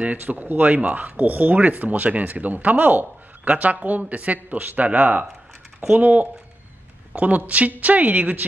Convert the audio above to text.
ね、ちょっとここが今、こうほぐれつと申し訳ないんですけども、玉をガチャコンってセットしたら、このちっちゃい入り口。